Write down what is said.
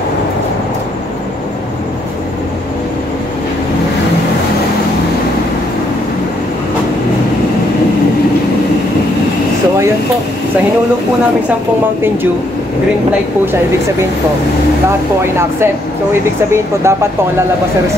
So ayun po, sa hinulog po namin 10 Mountain Dew, green flag po siya, ibig sabihin po, lahat po ay na-accept. So ibig sabihin po, dapat po ang lalabas sa